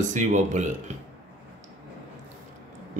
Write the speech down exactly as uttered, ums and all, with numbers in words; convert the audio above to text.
Receivable.